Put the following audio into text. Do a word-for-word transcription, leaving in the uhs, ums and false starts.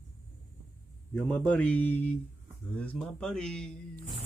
You're my buddy. There's my buddy.